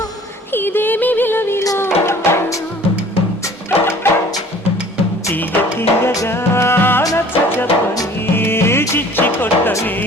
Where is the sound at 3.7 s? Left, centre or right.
Left.